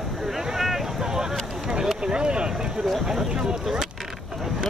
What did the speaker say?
I let the ref.